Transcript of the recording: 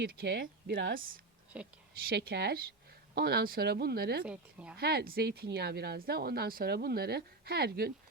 Sirke, biraz şeker. Ondan sonra bunları zeytinyağı. Her zeytinyağı biraz da. Ondan sonra bunları her gün.